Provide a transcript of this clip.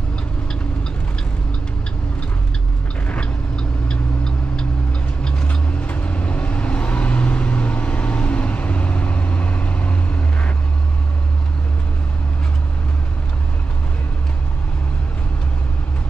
(no speech)